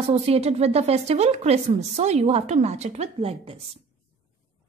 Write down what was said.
Associated with the festival Christmas. So you have to match it with like this.